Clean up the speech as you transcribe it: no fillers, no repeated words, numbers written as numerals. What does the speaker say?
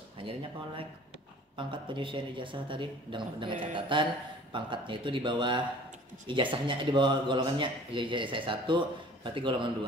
Hanyar inya kawa naik pangkat penyesuaian ijazah tadi dengan catatan pangkatnya itu di bawah ijazahnya, di bawah golongannya. Ijazah S1 berarti golongan 2.